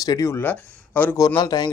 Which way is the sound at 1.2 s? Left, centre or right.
Left.